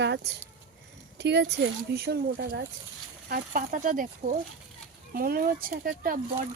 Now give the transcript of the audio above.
গাছ, ঠিক আছে, ভীষণ মোটা গাছ। আর পাতাটা দেখো, মনে হচ্ছে এক একটা বট।